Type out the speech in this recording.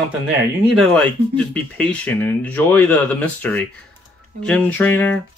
Something there. You need to like just be patient and enjoy the mystery. Gym trainer.